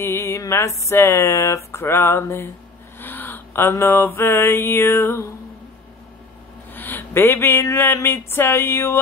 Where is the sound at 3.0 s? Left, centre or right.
Left.